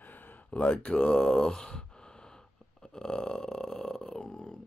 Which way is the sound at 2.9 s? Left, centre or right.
Centre.